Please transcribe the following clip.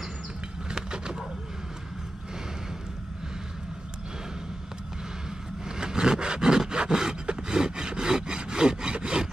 (no speech)